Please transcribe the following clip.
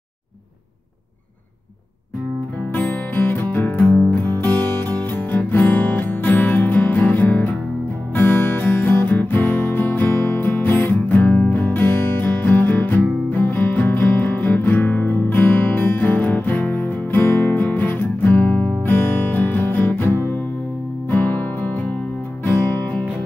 (no speech)